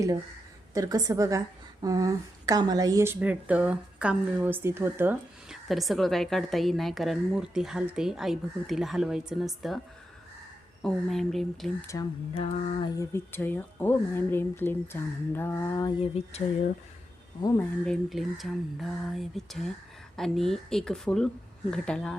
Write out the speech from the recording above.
दिलं तर कसं बघा, कामाला यश भेटतं, काम व्यवस्थित होतं. तर सगळं काय काढता येई नाही, कारण मूर्ती हलते, आई भगवतीला हलवायचं नसतं. ओम ऐं ह्रीं क्लीं चामुंडाय विच्चय, ओम ऐं ह्रीं क्लीं चामुंडाय विच्चय, ओम ऐं ह्रीं क्लीं चामुंडाय विच्चय. आणि एक फूल घटाला.